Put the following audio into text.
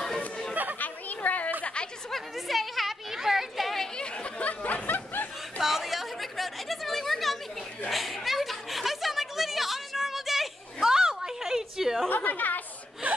Irene Rose, I just wanted to say happy birthday. Follow the yellow brick road. It doesn't really work on me. I sound like Lydia on a normal day. Oh, I hate you. Oh my gosh.